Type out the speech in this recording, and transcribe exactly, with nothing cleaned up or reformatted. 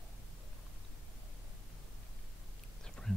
It's French.